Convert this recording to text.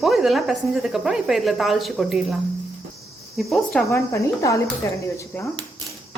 இப்போது இதெல்லாம் பிசைஞ்சதுக்கப்புறம் இப்போ இதில் தாளித்து கொட்டிடலாம். இப்போது ஸ்டவ் ஆன் பண்ணி தாளிப்பு கரண்டி வச்சுக்கலாம்.